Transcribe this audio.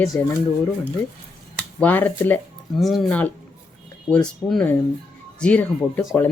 தினந்தோறும் வந்து வாரத்தில் 3 நாள் ஒரு ஸ்பூன் ஜீரகம் போட்டு.